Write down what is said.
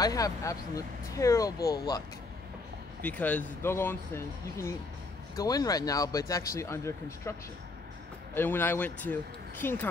I have absolute terrible luck because Dogo Onsen, you can go in right now, but it's actually under construction. And when I went to Kinkan